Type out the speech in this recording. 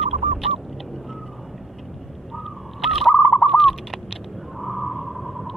(no speech)